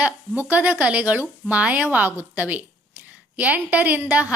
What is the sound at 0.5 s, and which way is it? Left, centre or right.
A woman's voice, right.